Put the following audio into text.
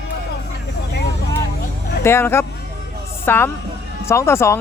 แต้มนะครับ3 2-2